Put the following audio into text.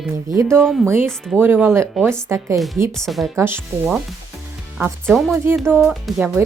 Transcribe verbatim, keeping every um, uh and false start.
Відео ми створювали ось таке гіпсове кашпо, а в цьому відео я